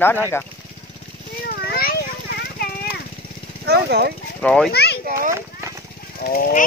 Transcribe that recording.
Đó nữa kìa. Rồi. Rồi.